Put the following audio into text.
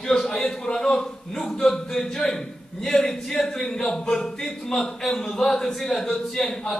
Kjo është ajet kuranor, nuk do të dëgjojnë njëri tjetrin nga bërtitmat e mëdha të cilat do të jenë.